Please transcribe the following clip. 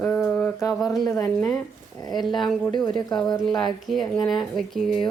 കവറിൽ തന്നെ എല്ലാം കൂടി ഒരു കവറിലാക്കി അങ്ങനെ വയ്ക്കുകയോ.